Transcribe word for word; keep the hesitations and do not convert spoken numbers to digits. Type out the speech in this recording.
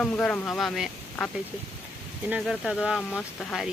ગરમ ગરમ હવા મેં આપે છે. એના કરતાં તો આ મસ્ત સારી.